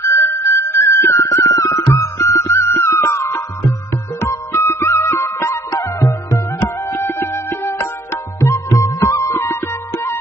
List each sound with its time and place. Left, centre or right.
0.0 s music: left